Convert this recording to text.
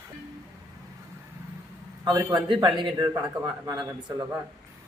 அவருக்கு வந்து பழனி வென்றவர் பணக்கமானவர் அப்படி சொல்லவா?